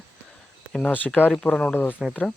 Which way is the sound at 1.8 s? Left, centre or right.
Left.